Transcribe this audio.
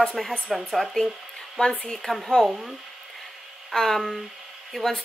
That's my husband. So I think once he come home, he wants